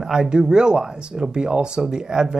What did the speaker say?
I do realize it'll be also the advent.